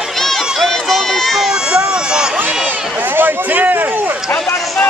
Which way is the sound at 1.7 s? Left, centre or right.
Centre.